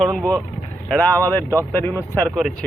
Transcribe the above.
শুনবো, এটা আমাদের ডক্টর ইউনূস স্যার করেছে।